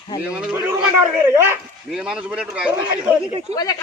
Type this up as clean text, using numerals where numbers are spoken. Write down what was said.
মেয়ে মানুষ বলে একটু রাগ বেশি।